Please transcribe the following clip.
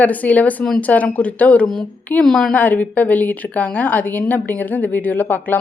அரசு இலவச மின்சாரம் குறித்த ஒரு முக்கியமான அறிவிப்பை வெளியிட்டிருக்காங்க. அது என்ன அப்படிங்கிறத இந்த வீடியோவில் பார்க்கலாம்.